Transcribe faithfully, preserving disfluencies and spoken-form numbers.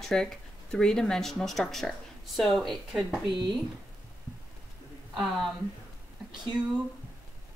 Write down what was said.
Three-dimensional structure. So it could be um, a cube.